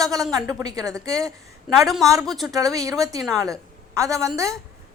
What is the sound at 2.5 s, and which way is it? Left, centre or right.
A woman's voice, centre.